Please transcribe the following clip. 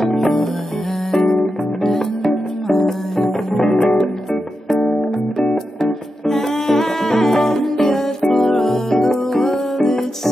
Your hand in mine. And yet for all the world it's